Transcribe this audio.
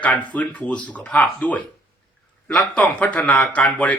การฟื้นฟูสุขภาพด้วย รัฐต้องพัฒนาการบริ